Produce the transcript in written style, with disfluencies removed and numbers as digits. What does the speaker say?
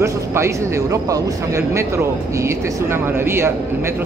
Diversos países de Europa usan el metro y esta es una maravilla. El metro.